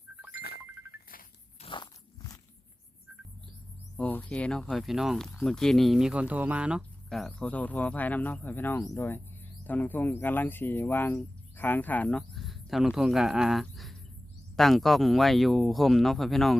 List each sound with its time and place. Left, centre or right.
1.6 s crunch: centre
3.9 s speech: centre